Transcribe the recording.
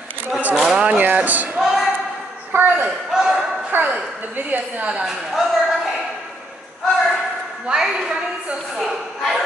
It's not on yet. Carly. Carly, the video's not on yet. Over, okay. Over. Why are you running so slow?